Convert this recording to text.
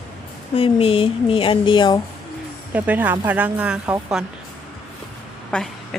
ไม่มี มีอันเดียว เดี๋ยวไปถามพนักงานเขาก่อน ไป